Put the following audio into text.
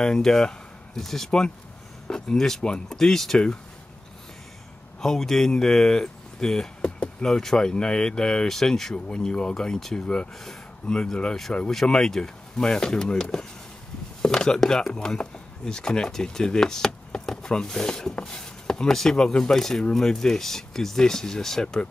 And there's this one and this one. These two holding the lower tray, and they're essential when you are going to remove the lower tray, which I may do. I may have to remove it. Looks like that one is connected to this front bit. I'm going to see if I can basically remove this, because this is a separate